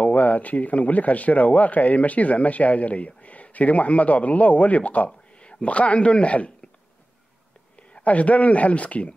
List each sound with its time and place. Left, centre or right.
0.0 s speech: left
8.0 s speech: left